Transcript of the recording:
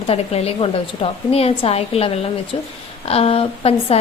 അടുക്കളയിലേക്ക് കൊണ്ടുവച്ചു കേട്ടോ. പിന്നെ ഞാൻ ചായക്കുള്ള വെള്ളം വെച്ചു. പഞ്ചസാര.